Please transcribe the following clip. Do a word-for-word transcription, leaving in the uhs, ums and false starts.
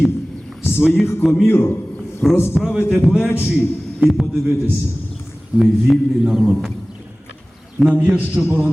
Своїх комірок, розправити плечі і подивитися. Ми вільний народ. Нам є що боронити.